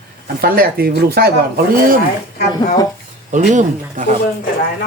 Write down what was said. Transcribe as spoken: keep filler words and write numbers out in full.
อันฟันแรกที่ลูกไส้บอกเขาลืม ครับเอา เขาลืมนะครับ ผู้เบิ่งก็หลายเนาะ